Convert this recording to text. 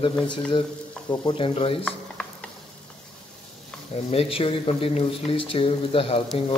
The beans is a proper tenderized, and make sure you continuously stir with the helping